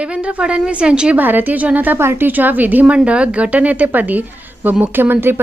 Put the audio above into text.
देवेंद्र फडणवीस यांची भारतीय जनता पार्टीच्या विधिमंडळ गटनेतेपदी व मुख्यमंत्रीपदी.